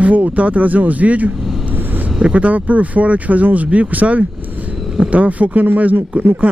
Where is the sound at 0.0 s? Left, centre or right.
Right.